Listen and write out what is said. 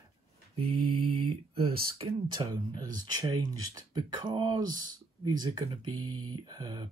The skin tone has changed because these are going to be